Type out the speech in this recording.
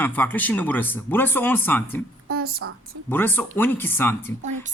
Farklı. Şimdi burası. Burası 10 santim. 10 santim. Burası 12 santim. 12.